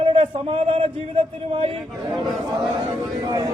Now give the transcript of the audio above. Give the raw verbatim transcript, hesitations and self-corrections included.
സമാധാന ജീവിതത്തിനുമായി.